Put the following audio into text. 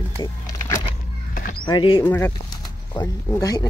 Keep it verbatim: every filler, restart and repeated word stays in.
Okay. Para di murag kuan, ang gahi na.